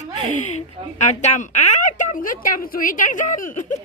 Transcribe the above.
เอาจำอ้าวจำคือจำสวยจังสัน